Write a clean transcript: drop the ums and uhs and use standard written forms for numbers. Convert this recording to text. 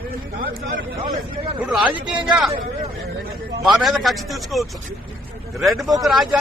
ఇప్పుడు రాజకీయంగా మా మీద కక్ష తీర్చుకోవచ్చు. రెడ్ బుక్ రాజ్యాంగం.